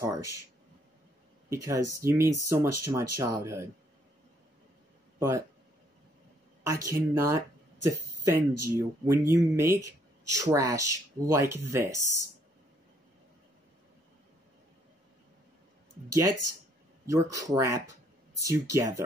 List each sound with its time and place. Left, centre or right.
0.0 s speech: centre
1.5 s speech: centre
6.6 s speech: centre
17.0 s speech: centre